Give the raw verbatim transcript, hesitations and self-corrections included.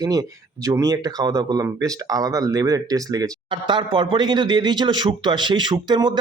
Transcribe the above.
নিয়ে জমিয়ে একটা খাওয়া দাওয়া করলাম, বেশ আলাদা লেভেলের টেস্ট লেগেছে। আর তার পরপরই কিন্তু দিয়ে দিয়েছিল শুক্তো, আর সেই শুক্তের মধ্যে।